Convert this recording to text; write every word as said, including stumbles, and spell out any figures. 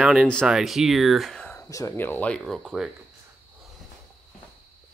Down inside here, let me see if I can get a light real quick.